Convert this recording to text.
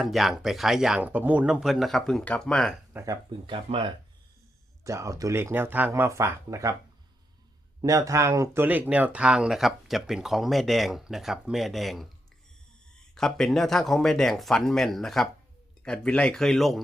านยางไปขายยางประมูลน้ำเพิ่นนะครับเพิ่งกลับมานะครับเพิ่งกลับมา จะเอาตัวเลขแนวทางมาฝากนะครับ แนวทางตัวเลขแนวทางนะครับ จะเป็นของแม่แดงนะครับ แม่แดง ครับเป็นแนวทางของแม่แดงฝันแม่นนะครับแอดวิไลเคยลง